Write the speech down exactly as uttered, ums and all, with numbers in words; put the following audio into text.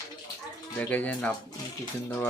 দেখেছেন আপনি কি সুন্দর।